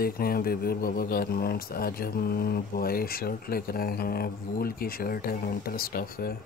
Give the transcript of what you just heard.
देख रहे हैं बेबी और बाबा गारमेंट्स। आज हम बॉय शर्ट लेकर आए हैं, वूल की शर्ट है, विंटर स्टफ है।